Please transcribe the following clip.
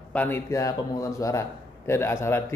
Panitia pemungutan suara. Dia ada acara.